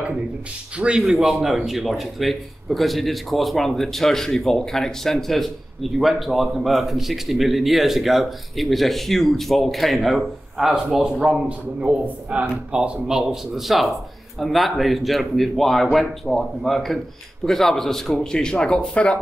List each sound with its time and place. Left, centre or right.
0.7 s a man's voice: centre
1.1 s a man's voice: centre